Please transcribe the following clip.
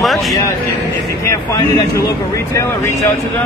Much. Yeah, if you can't find it at your local retailer, reach out to them.